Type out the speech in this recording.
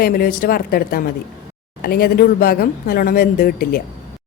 ഫ്ലെയിമിൽ വെച്ചിട്ട് വറുത്തെടുത്താൽ മതി. അല്ലെങ്കിൽ അതിന്റെ ഉൾഭാഗം നല്ലോണം വെന്ത് കിട്ടില്ല.